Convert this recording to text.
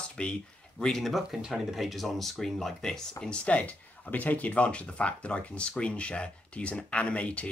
Be reading the book and turning the pages on screen like this. Instead, I'll be taking advantage of the fact that I can screen share to use an animated